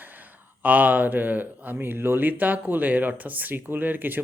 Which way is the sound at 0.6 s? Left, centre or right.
Right.